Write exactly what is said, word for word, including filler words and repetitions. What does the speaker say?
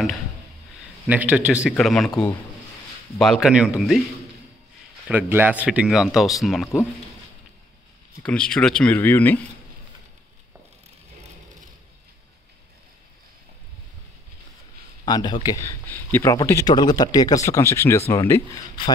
And next వచ్చేసి ఇక్కడ మనకు బాల్కనీ ఉంటుంది. ఇక్కడ గ్లాస్ ఫిట్టింగ్ అంతా వస్తుంది మనకు. ఇక్కడ నుంచి చూడొచ్చు మీరు వ్యూని. అండ్ ఓకే, ఈ ప్రాపర్టీ టోటల్గా థర్టీ ఏకర్స్లో కన్స్ట్రక్షన్ చేస్తున్నారండి. ఫైవ్.